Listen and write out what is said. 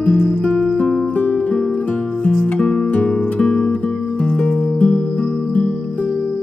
(no speech)